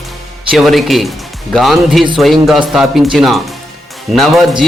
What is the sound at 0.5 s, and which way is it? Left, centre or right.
A man's voice, centre.